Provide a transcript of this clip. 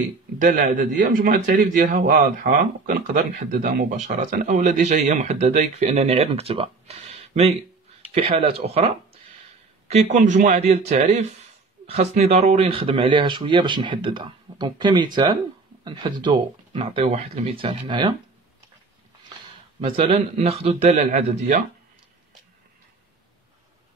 الدالة العدديه مجموعة التعريف ديالها واضحة وكنقدر نحددها مباشرة، أو لا déjà هي محددة يكفي انني غير نكتبها. Mais في حالات أخرى كيكون مجموعة ديال التعريف خاصني ضروري نخدم عليها شوية باش نحددها. Donc كمثال نحددو، نعطيو واحد المثال هنايا، مثلا ناخذ الدالة العدديه.